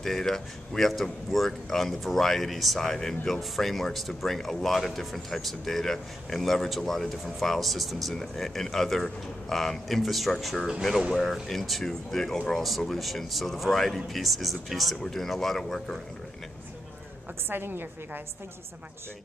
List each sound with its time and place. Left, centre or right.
0.0 s speech: centre
17.5 s a woman's voice: right